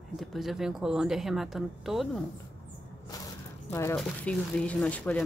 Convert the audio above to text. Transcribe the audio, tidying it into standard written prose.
Depois eu venho colando e arrematando todo mundo. Agora, o fio verde nós podemos.